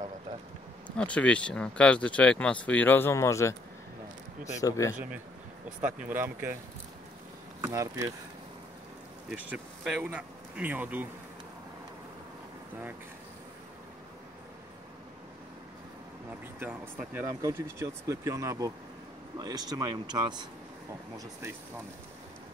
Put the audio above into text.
Tak? Oczywiście, no, każdy człowiek ma swój rozum, może No, tutaj sobie pokażemy ostatnią ramkę. Najpierw jeszcze pełna miodu. Tak. Nabita ostatnia ramka, oczywiście odsklepiona, bo no jeszcze mają czas. O, może z tej strony.